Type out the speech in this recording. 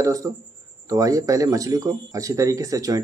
दोस्तों। तो आइए पहले मछली को अच्छी तरीके से चौंट।